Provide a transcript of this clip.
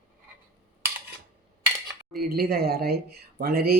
ഇഡ്ഡലി തയ്യാറായി. വളരെ.